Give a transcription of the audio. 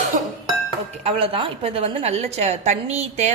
Okay, அவ்வளோதான். இப்போ இதை வந்து நல்ல தண்ணி.